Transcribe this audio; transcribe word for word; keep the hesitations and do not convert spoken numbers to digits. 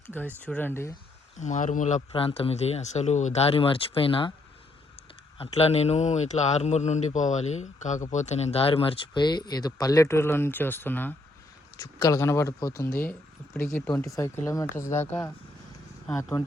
Guys చూడండి, మారుమూల ప్రాంతం ఇది. అసలు దారి మర్చిపోయినా. అట్లా నేను ఇట్లా ఆర్మూర్ నుండి పోవాలి, కాకపోతే నేను దారి మర్చిపోయి ఏదో పల్లెటూరులో నుంచి వస్తున్నా. చుక్కలు కనబడిపోతుంది. ఇప్పటికి twenty five kilometres దాకా, ట్వంటీ.